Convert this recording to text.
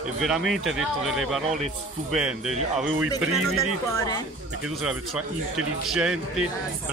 E veramente hai detto delle parole stupende, avevo i brividi, perché tu sei una persona intelligente.